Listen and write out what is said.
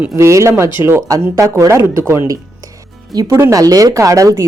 వేళ్ల మధ్యలో అంతా కూడా రుద్దుకోండి. ఇప్పుడు నల్లేరు కాడలు.